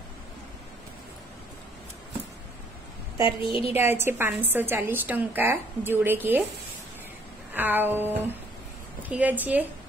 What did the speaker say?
ତାର ରେଟ୍ ଇଟା ଅଛି 540 ଟଙ୍କା ଯୁଡ଼େକେ। ଆଉ ଠିକ୍ ଅଛି।